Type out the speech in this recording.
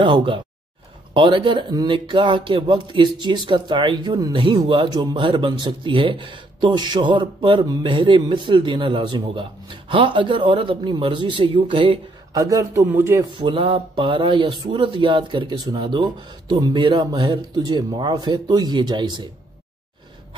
होगा। और अगर निकाह के वक्त इस चीज़ का तअय्युन नहीं हुआ जो महर बन सकती है तो शौहर पर मेहर मिसल देना लाजिम होगा। हाँ, अगर औरत अपनी मर्जी से यूं कहे अगर तुम मुझे फलां पारा या सूरत याद करके सुना दो तो मेरा महर तुझे मुआफ़ है, तो ये जायज़ है।